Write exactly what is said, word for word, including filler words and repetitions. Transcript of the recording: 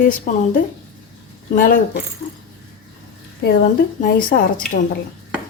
Teaspoon வந்து மிளகு போட்டுக்கணும். இதை வந்து நைஸாக அரைச்சிட்டு வந்துடலாம்.